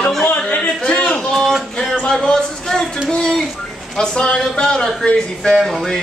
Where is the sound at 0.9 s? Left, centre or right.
Left.